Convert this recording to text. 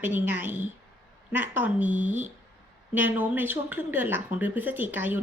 เป็นยังไง ณ ตอนนี้ แนวโน้มในช่วงครึ่งเดือนหลังของเดือนพฤศจิกายน